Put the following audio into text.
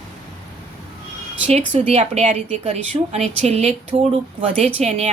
છેક સુધી આપણે આ રીતે કરીશું અને છેલ્લે થોડુંક વધે છે એને.